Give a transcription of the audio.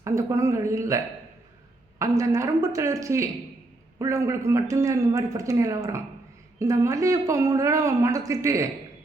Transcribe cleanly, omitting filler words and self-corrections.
அந்த குணங்கள் இல்லை. அந்த நரம்பு தளர்ச்சி உள்ளவங்களுக்கு மட்டும்தான் அந்த மாதிரி பிரச்சனையெல்லாம் வரும். இந்த மல்லிகைப்பூ 3 தடவை மணத்திட்டு.